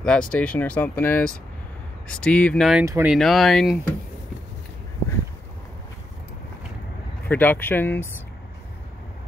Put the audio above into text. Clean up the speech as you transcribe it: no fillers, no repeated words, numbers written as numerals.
That station or something is. Steve 929 Productions.